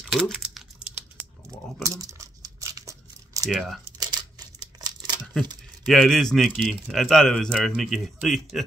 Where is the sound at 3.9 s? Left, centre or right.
Centre.